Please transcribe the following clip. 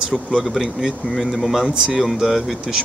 Zurückschauen bringt nichts, wir müssen im Moment sein und heute ist